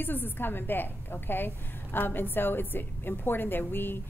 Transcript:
Jesus is coming back, okay? And so it's important that we